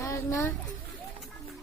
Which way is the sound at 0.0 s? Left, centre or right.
Left.